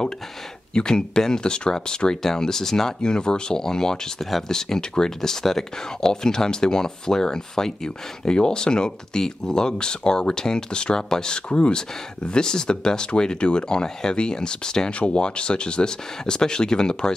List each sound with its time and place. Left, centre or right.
0.7 s speech: centre
14.9 s speech: left